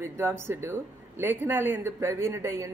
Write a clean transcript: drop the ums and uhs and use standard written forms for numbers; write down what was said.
విద్వాంసుడు, లేఖనాల యందు ప్రవీణుడై.